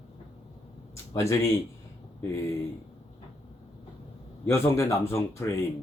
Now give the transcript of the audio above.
완전히 여성 대 남성 프레임.